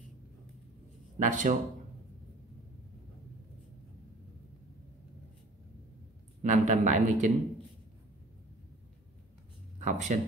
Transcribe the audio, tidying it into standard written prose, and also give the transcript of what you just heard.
Đáp số 579 học sinh.